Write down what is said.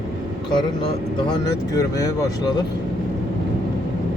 Karı daha net görmeye başladık.